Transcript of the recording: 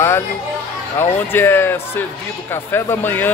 Aonde é servido café da manhã.